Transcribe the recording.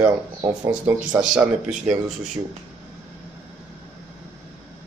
Enfance, donc qui s'acharnent un peu sur les réseaux sociaux.